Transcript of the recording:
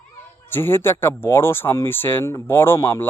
যেহেতু একটা বড় সাবমিশন, বড় মামলা।